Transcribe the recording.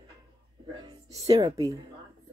Syrupy.